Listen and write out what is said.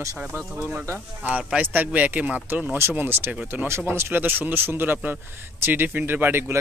5.5 হবে ওড়নাটা। আর প্রাইস থাকবে একে মাত্র 950 টাকা করে। তো 950 টাকা এত সুন্দর সুন্দর আপনার 3D প্রিন্টের বাটিকগুলো।